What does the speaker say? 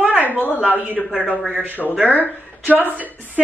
One, I will allow you to put it over your shoulder, just